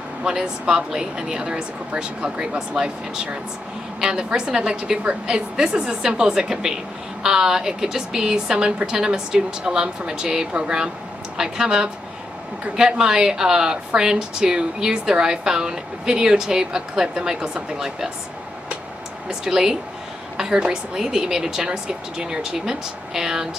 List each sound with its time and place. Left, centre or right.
0.2 s a woman's voice: centre
19.2 s a woman's voice: centre